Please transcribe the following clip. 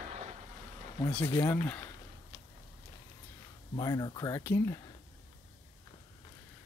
Once again, minor cracking.